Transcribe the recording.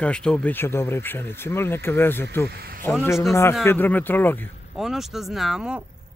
Kaže to biće dobra i pšenica. Ima li neke veze tu s obzirom na hidrometeorologiju? Ono što znamo,